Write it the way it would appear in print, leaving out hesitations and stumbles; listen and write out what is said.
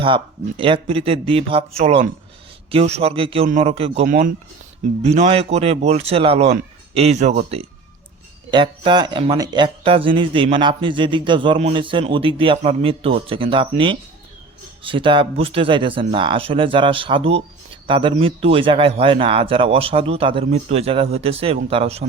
ভাব, এক পিড়িতে দ্বিভাব চলন, কেউ স্বর্গে কেউ নরকে গমন, বিনয় করে বলছে লালন এই জগতে। একটা মানে একটা জিনিস দিই, মানে আপনি যে দিক দিয়ে জন্ম নিচ্ছেন ওদিক দিয়ে আপনার মৃত্যু হচ্ছে, কিন্তু আপনি সেটা বুঝতে চাইতেছেন না। আসলে যারা সাধু তাদের মৃত্যু ওই জায়গায় হয় না, আর যারা অসাধু তাদের মৃত্যু ওই জায়গায় হইতেছে এবং তারা।